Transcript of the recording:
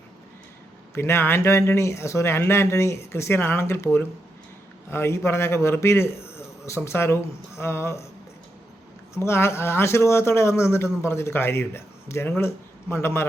പിന്നെ അനിൽ ആന്റണി ക്രിസ്ത്യൻ ആണെങ്കിൽ പോലും ഈ പറഞ്ഞൊക്കെ വെറുപ്പീര് സംസാരവും നമുക്ക് ആശീർവാദത്തോടെ വന്ന് നിന്നിട്ടൊന്നും പറഞ്ഞിട്ട് കാര്യമില്ല. ജനങ്ങൾ മണ്ടന്മാർ.